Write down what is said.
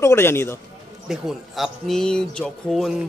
করে জানিয়ে দাও। দেখুন, আপনি যখন